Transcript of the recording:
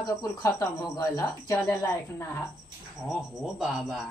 के कुल खत्म हो गल है, चले लायक ना है। हो बाबा।